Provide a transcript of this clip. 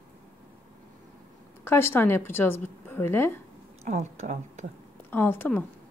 Kaç tane yapacağız bu böyle? 6 6. 6 mı?